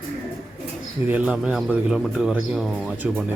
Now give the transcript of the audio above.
இது எல்லாமே 50 கிலோமீட்டர் வரைக்கும் அச்சீவ் பண்ணி.